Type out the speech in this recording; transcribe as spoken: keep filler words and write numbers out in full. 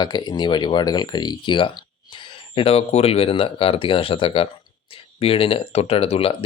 എന്നീ വഴിപാടുകൾ കഴിയിക്കുക. ഇടവക്കൂറിൽ വരുന്ന കാർത്തിക നക്ഷത്രക്കാർ വീടിന് തൊട്ടടുത്തുള്ള.